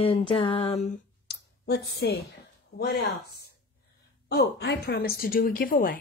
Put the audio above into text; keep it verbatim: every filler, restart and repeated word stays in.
And um, let's see, what else? Oh, I promised to do a giveaway.